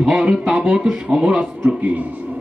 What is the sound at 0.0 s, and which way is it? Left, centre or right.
A man's voice, centre.